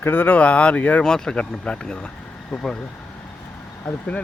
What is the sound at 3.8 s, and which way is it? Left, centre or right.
Speech, centre.